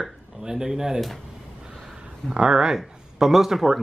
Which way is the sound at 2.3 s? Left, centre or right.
Centre.